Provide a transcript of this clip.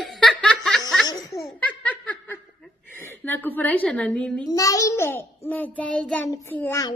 Na kufurahisha na nini? Na ile na Tyson fulani.